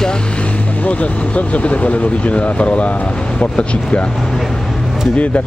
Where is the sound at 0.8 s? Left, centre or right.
Left.